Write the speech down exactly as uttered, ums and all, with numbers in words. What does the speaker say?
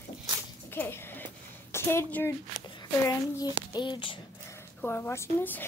Okay, kids or, or any age who are watching this,